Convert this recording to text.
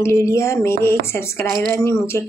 ले लिया है। मेरे एक सब्सक्राइबर ने मुझे।